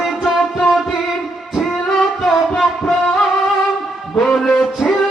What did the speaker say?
যতদিন ছিল তব প্রাণ বলেছিল।